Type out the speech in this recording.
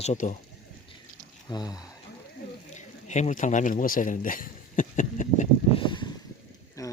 저도 해물탕 라면을 먹었어야 되는데.